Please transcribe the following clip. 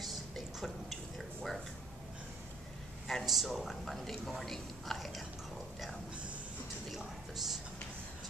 They couldn't do their work. And so on Monday morning, I am called down to the office.